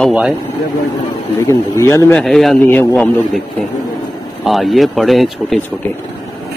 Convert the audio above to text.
हुआ है, लेकिन रियल में है या नहीं है वो हम लोग देखते हैं। हाँ, ये पड़े हैं छोटे छोटे।